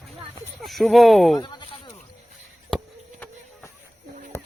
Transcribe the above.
শুভ।